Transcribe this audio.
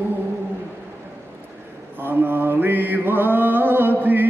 A na livadi.